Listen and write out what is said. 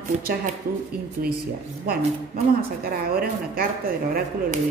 Escuchas a tu intuición. Bueno, vamos a sacar ahora una carta del oráculo.